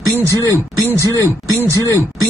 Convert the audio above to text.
冰淇淋，冰淇淋，冰淇淋，冰。